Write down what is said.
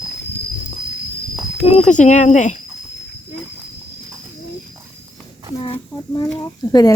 คือสิงามแท้ มาฮอตมาแล้ว คือ